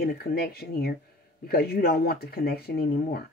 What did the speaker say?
In a connection here because you don't want the connection anymore.